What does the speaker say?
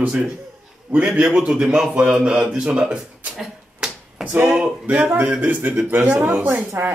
You see, will he be able to demand for an additional? So this thing depends on us. Point.